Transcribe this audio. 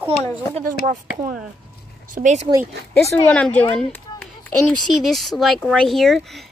Corners. Look at this rough corner. So basically, this is what I'm doing. And you see this like right here.